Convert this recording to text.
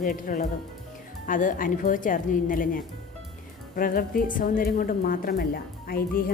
കേട്ടിട്ടുള്ളത്. അത് അനുഭവിച്ചറിഞ്ഞു ഇന്നലെ ഞാൻ. പ്രകൃതി സൗന്ദര്യം കൊണ്ട് മാത്രമല്ല, ഐതിഹ്യം.